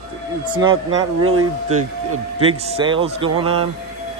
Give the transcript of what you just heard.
It's not really the big sales going on.